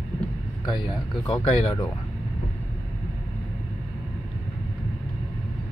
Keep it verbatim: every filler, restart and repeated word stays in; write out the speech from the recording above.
Cây cứ có cây là đổ.